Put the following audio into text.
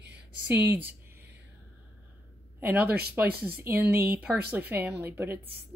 seeds, and other spices in the parsley family, but it's